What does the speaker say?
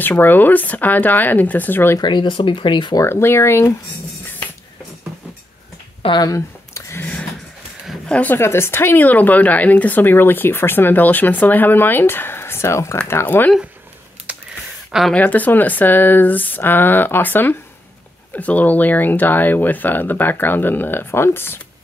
Rose die. I think this is really pretty. This will be pretty for layering. I also got this tiny little bow die. I think this will be really cute for some embellishments that I have in mind. So got that one. I got this one that says awesome. It's a little layering die with the background and the fonts.